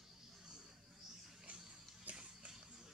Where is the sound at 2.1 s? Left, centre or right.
Right.